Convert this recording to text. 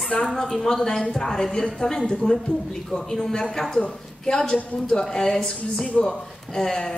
Quest'anno in modo da entrare direttamente come pubblico in un mercato che oggi appunto è esclusivo.